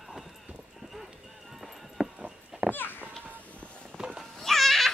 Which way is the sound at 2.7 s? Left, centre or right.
Left.